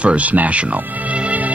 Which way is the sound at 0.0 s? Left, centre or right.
Right.